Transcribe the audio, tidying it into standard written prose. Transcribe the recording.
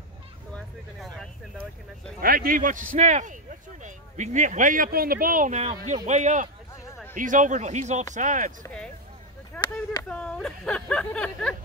So last week when they were practicing, Bella came up to me. All right, D, watch the snap. Hey, what's your name? We can get way up on the ball now. Get way up. And she was like, He's over. He's offsides. Okay. So can I play with your phone?